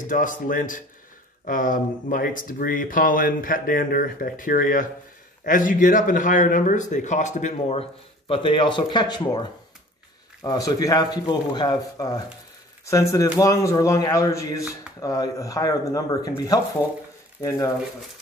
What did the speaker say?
Dust, lint, mites, debris, pollen, pet dander, bacteria. As you get up in higher numbers, they cost a bit more, but they also catch more. So if you have people who have sensitive lungs or lung allergies, higher the number can be helpful in